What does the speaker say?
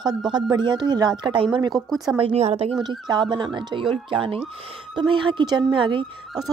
बहुत बहुत बढ़िया। तो ये रात का टाइम और मेरे को कुछ समझ नहीं आ रहा था कि मुझे क्या बनाना चाहिए और क्या नहीं, तो मैं यहाँ किचन में आ गई और।